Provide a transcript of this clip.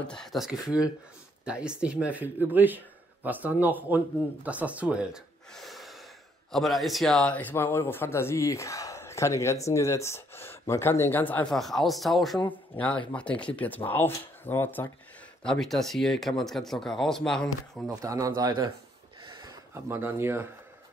Das Gefühl, da ist nicht mehr viel übrig, was dann noch unten, dass das zuhält. Aber da ist ja, ich meine, eure Fantasie keine Grenzen gesetzt. Man kann den ganz einfach austauschen. Ja, ich mache den Clip jetzt mal auf. So, zack. Da habe ich das hier, kann man es ganz locker rausmachen. Und auf der anderen Seite hat man dann hier